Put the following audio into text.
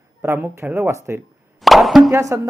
प्रामुख्यानं वाचता येईल. अर्थात या संदर्भात.